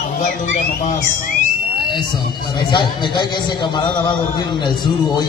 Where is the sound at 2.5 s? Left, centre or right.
Centre.